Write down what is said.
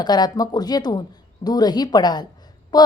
नकारात्मक ऊर्जेतून दूरही पडाल.